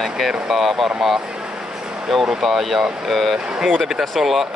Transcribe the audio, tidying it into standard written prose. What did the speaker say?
Kertaa varmaan joudutaan ja muuten pitäisi olla.